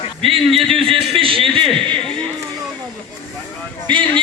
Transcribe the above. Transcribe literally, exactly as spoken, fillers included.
bin yedi yüz yetmiş yedi. bin.